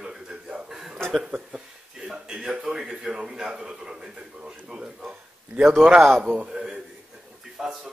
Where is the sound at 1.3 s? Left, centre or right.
Centre.